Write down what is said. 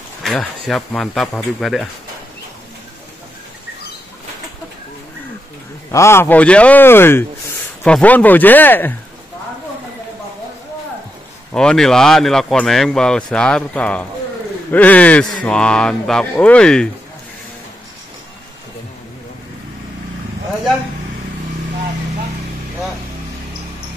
Ya, siap, mantap Habib Gade. Ah, Pak Uje euy. Babon Pak Uje. Oh, nila koneng balsar ta. Wis, mantap euy. Ayo. Ya.